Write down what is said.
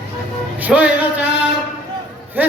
স্বৈরাচার।